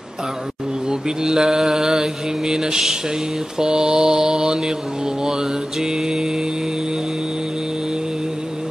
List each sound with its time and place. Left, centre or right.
0.8 s mantra: centre